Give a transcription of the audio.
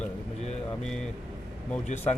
म्हणजे आम्ही मौजे.